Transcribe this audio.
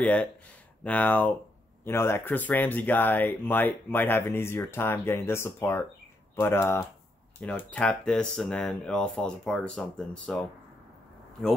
Yet. Now, you know, that Chris Ramsey guy might have an easier time getting this apart, but you know, tap this and then it all falls apart or something. So, you know,